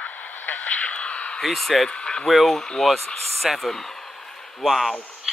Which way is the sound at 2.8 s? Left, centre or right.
Centre.